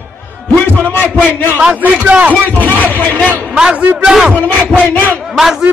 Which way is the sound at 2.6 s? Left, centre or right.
Left.